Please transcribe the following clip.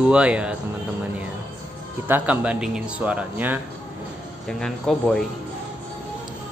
Dua ya teman-teman ya. Kita akan bandingin suaranya dengan Cowboy.